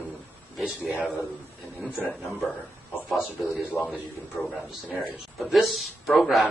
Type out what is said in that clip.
Basically have an infinite number of possibilities as long as you can program the scenarios. But this program